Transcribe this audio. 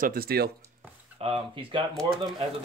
Up this deal. He's got more of them as of